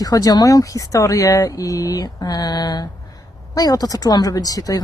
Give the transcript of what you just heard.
Jeśli chodzi o moją historię i o to, co czułam, żeby dzisiaj tutaj